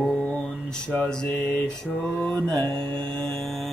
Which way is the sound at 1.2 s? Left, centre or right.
Left.